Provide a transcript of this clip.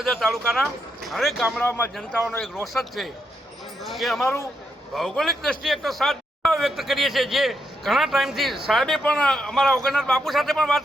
તાલુકાના હરેક ગામડાઓમાં જનતાઓનો એક રોષ જ છે કે અમારું ભૌગોલિક દ્રષ્ટિએ એક તો સાથ વ્યક્ત કરીએ છીએ, જે ઘણા ટાઈમથી સાહેબે પણ અમારા ઓગડનાથ બાપુ સાથે પણ વાત.